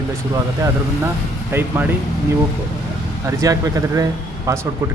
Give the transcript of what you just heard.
ಶುರು ಆಗುತ್ತೆ. ಅದನ್ನು ಟೈಪ್ ಮಾಡಿ ನೀವು ಅರ್ಜಿ ಹಾಕಬೇಕಾದ್ರೆ ಪಾಸ್ವರ್ಡ್ ಕೊಟ್ಟಿರ್ತೀರ.